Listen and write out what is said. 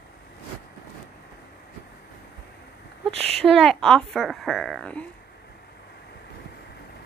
What should I offer her?